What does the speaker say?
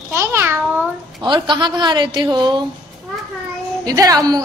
और कहाँ कहाँ रहते हो? इधर आओ।